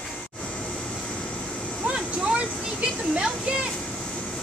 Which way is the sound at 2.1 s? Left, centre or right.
Centre.